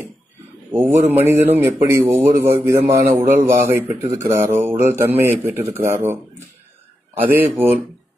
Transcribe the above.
ஒவ்வொரு மனிதனும் எப்படி ஒவ்வொரு விதமான உடல் வாகை பெற்றிருக்கிறாரோ, உடல் தன்மையை பெற்றிருக்கிறாரோ, அதேபோல்.